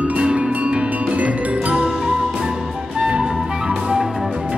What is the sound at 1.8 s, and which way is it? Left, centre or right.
Music, centre.